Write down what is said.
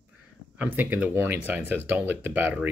I'm thinking the warning sign says don't lick the battery.